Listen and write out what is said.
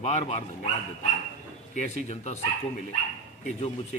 बार बार धन्यवाद देता हूँ कि ऐसी जनता सबको मिले कि जो मुझसे।